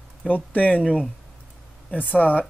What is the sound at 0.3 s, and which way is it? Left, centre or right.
Speech, left.